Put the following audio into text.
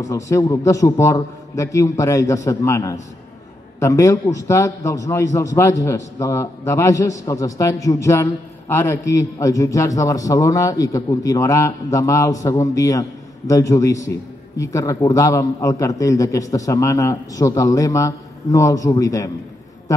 Del seu grup de suport d'aquí un parell de setmanes. També al costat dels nois dels Bages, de Bages, que els estan jutjant ara aquí als jutjats de Barcelona i que continuarà demà el segon dia del judici i que recordàvem el cartell d'aquesta setmana sota el lema "No els oblidem".